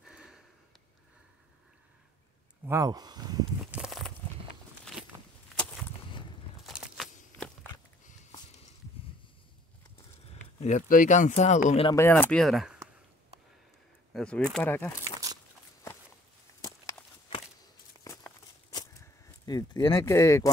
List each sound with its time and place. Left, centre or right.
0.0 s sniff: centre
2.6 s speech: centre
3.7 s speech: centre
5.0 s walk: centre
6.6 s walk: centre
10.6 s speech: left
11.9 s speech: centre
14.1 s a sound: centre
14.5 s speech: centre
16.6 s a sound: centre